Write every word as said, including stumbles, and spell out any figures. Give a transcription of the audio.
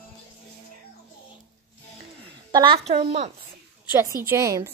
But after a month, Jesse James.